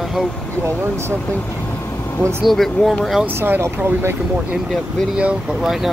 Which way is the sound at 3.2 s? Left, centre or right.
Right.